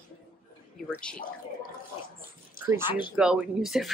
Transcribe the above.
You were cheap. Could you go and use it?